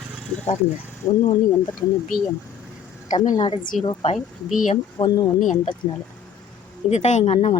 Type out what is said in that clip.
இது பாருங்கள், 1181 BM, Tamil Nadu 05 BM 1184. இதுதான் எங்கள் அண்ணன்.